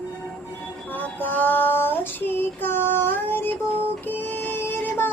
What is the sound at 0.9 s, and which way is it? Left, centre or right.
Female singing, left.